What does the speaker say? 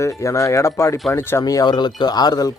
என எடப்பாடி பழனிசாமி அவர்களுக்கு ஆறுதல்.